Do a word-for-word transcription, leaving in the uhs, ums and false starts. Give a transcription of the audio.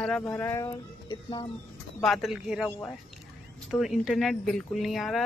हरा भरा है और इतना बादल घेरा हुआ है, तो इंटरनेट बिल्कुल नहीं आ रहा।